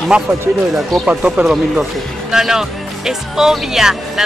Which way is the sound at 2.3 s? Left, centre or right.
Centre.